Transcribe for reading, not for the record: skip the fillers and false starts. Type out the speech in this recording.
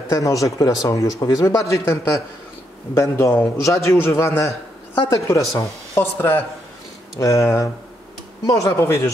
Te noże, które są już powiedzmy bardziej tępe, będą rzadziej używane, a te, które są ostre, można powiedzieć,